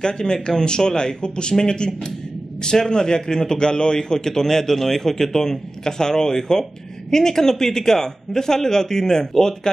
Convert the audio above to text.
Και με κονσόλα ήχου, που σημαίνει ότι ξέρω να διακρίνω τον καλό ήχο και τον έντονο ήχο και τον καθαρό ήχο. Είναι ικανοποιητικά. Δεν θα έλεγα ότι είναι ό,τι.